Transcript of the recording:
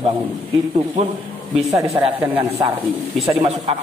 Bangun. Itu pun bisa disyariatkan dengan syar'i, bisa dimasuk akal.